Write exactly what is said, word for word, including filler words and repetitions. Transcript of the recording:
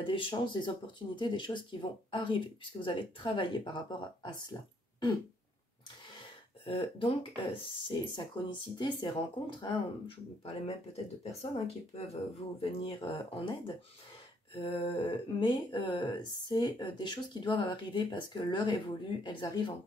Des chances, des opportunités, des choses qui vont arriver, puisque vous avez travaillé par rapport à, à cela. Euh, donc, euh, ces synchronicités, ces rencontres, hein, je vous parlais même peut-être de personnes, hein, qui peuvent vous venir euh, en aide, euh, mais euh, c'est euh, des choses qui doivent arriver parce que l'heure évolue, elles arrivent en